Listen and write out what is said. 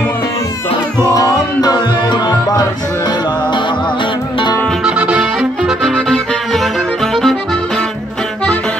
Al fondo de una parcela.